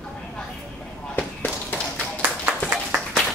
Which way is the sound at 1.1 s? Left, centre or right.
Left.